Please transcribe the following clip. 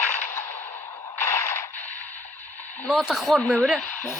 รอดสักคนไหมวะเนี่ย